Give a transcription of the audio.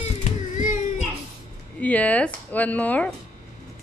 Yes, one more.